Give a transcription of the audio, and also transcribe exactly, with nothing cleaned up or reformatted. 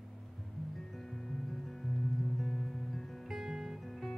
(no speech)